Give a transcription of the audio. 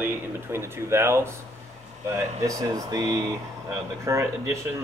In between the two valves, but this is the current edition.